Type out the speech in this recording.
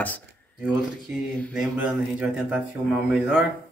E outro que, lembrando, a gente vai tentar filmar o melhor.